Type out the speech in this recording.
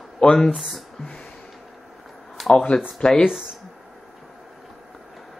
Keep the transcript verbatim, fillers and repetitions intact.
Und auch Let's Plays.